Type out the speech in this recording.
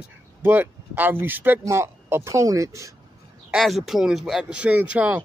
But I respect my opponents as opponents, but at the same time,